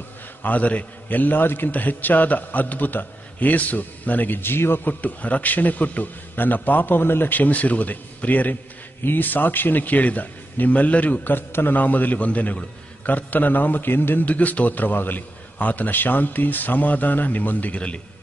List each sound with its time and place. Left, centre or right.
0.4 s a man's voice: left
14.2 s a man's voice: left